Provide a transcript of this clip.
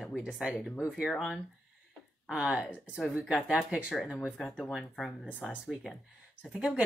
That we decided to move here on. So we've got that picture, and then we've got the one from this last weekend. So I think I'm going